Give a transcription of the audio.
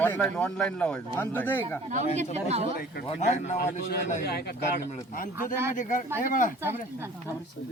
Online लावायचं. अंत्योदय का? लावून घेतलेत ना हो. ऑनलाईन लावल्याशिवाय नाही धान्य मिळत नाही. अंत्योदयमध्ये ए बाळा, थांब रे.